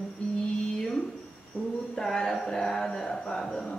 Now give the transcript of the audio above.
E o Tara Prada Pada.